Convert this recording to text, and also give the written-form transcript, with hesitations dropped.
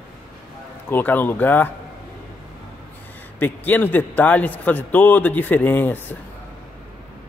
Colocar no lugar. Pequenos detalhes que fazem toda a diferença.